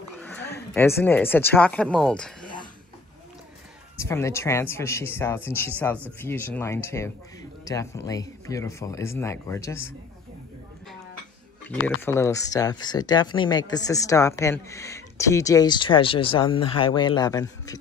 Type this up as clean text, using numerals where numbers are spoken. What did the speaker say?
Isn't it? It's a chocolate mold. Yeah. It's from the transfer she sells, and she sells the fusion line too. Definitely beautiful. Isn't that gorgeous? Beautiful little stuff. So definitely make this a stop in TJ's Treasures on the Highway 11. If you